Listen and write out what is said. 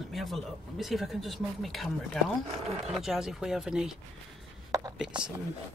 Let me have a look. Let me see if I can just move my camera down. I do apologise if we have any bits and